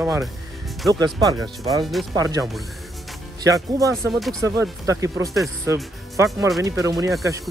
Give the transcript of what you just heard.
Mare. Nu că sparg așa ceva, le sparg geamurile. Și acum să mă duc să văd dacă îi prostesc, să fac cum ar veni pe România ca și cum.